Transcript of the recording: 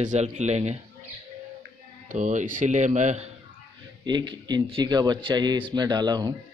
Result लेंगे। तो इसीलिए मैं 1 इंची का बच्चा ही इसमें डाला हूँ।